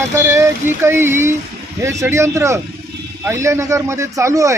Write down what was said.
प्रकारे जी काही हे षडयंत्र अहिल्यानगरमध्ये चालू आहे.